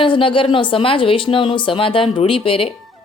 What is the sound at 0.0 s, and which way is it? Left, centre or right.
Speech, centre.